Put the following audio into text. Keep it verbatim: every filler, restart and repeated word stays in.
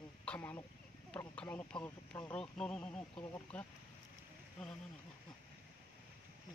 ខំមកនោះប្រឹងខំមកនោះផឹងប្រឹងរើនោះនោះនោះនោះបងប្អូននោះនោះនោះ។